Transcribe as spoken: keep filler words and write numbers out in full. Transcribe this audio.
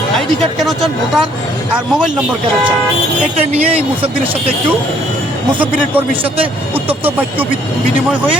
ID card কেন চান, voter আর mobile নম্বর কেন চান, এটা নিয়েই মুসাব্বিরের সাথে একটু মুসাব্বিরের কর্মীর সাথে উত্তপ্ত বাক্য বিনিময় হয়ে।